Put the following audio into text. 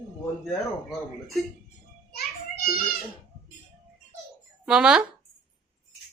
5000 உட்கார முடியல. மாமா.